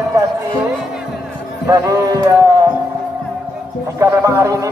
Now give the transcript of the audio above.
Jadi jika memang hari ini.